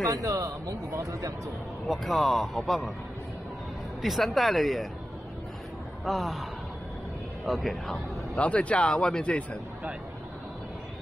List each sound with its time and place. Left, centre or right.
0.1 s a man's voice: right
1.9 s speech: centre
4.0 s speech: centre
6.0 s speech: centre
7.4 s speech: centre
8.4 s speech: left